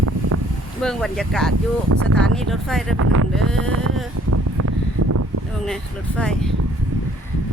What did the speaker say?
เบิ่งบรรยากาศอยู่สถานีรถไฟเด้อพี่น้องเด้อ เบิ่งเนี่ยรถไฟ